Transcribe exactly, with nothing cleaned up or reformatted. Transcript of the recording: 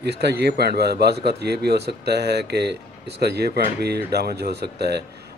इसका ये पॉइंट बाज़ औक़ात ये भी हो सकता है कि इसका ये पॉइंट भी डैमेज हो सकता है।